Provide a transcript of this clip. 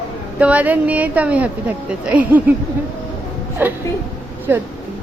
তোমাদের নিয়েই তো আমি হ্যাপি থাকতে চাই। সত্যি সত্যি।